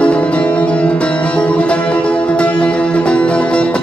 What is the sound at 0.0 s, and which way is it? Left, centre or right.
Music, left.